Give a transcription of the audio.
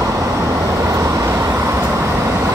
(no speech)